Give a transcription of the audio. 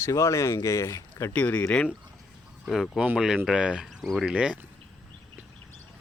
சிவாலயம் இங்கே கட்டி வருகிறேன், கோமல் என்ற ஊரிலே.